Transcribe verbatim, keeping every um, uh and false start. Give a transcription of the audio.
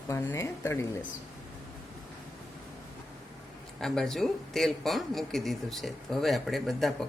પકવાનને તળી લેશું. આ બાજુ તેલ પણ મૂકી દીધું છે. તો હવે આપણે બધા.